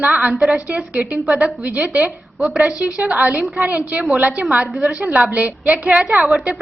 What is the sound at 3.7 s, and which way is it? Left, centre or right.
A woman's voice, right.